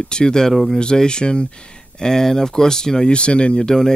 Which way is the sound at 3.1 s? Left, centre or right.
Left.